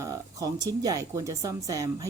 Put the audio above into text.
ของชิ้นใหญ่ควรจะซ่อมแซมให้